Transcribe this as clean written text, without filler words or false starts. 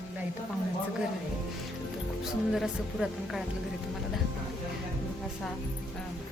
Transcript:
इथं पाहुण्यांचं घर आहे. तर खूप सुंदर असं पुरातन काळातलं घर आहे, तुम्हाला दाखवते. असा.